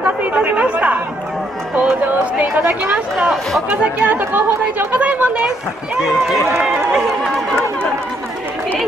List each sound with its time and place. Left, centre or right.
0.0 s chatter: right
2.3 s speech: right
6.6 s run: centre